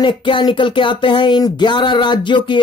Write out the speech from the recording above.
क्या निकल के आते हैं इन 11 राज्यों की।